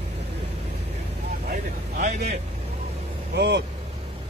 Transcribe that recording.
Ajde, ajde.